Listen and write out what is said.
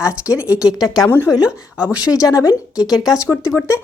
আজকের এই কেকটা কেমন হইলো অবশ্যই জানাবেন। কেকের কাজ করতে করতে।